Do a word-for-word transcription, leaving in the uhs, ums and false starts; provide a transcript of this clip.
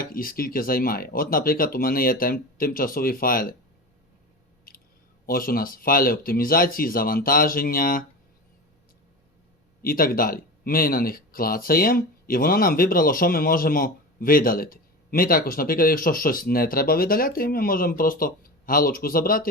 І скільки займає. От, наприклад, у мене є тим- тимчасові файли. Ось у нас файли оптимізації, завантаження і так далі. Ми на них клацаємо, і воно нам вибрало, що ми можемо видалити. Ми також, наприклад, якщо щось не треба видаляти, ми можемо просто галочку забрати.